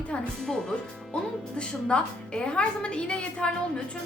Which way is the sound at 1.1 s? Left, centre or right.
Left.